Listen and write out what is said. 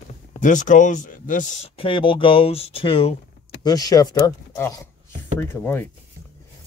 This cable goes to the shifter. Oh, it's freaking light.